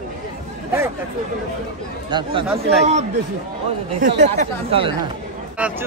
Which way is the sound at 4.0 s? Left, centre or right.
Right.